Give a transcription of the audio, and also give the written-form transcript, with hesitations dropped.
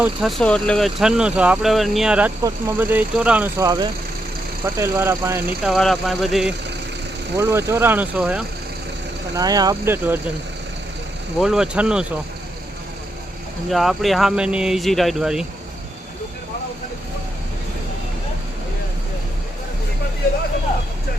600 એટલે કે 9600. આપણે હવે ત્યાં રાજકોટમાં બધે 9400 આવે. પટેલવાળા પાસે, નીતાવાળા પાસે બધી વોલ્વો 9400 છે, પણ અહીંયા અપડેટ વર્ઝન વોલ્વો 9600. જો આપણી સામેની ઇઝી રાઈડવાળી.